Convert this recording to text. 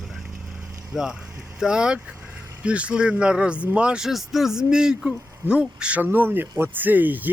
Да. Так, пішли на розмашисту змійку. Ну, шановні, оце і є.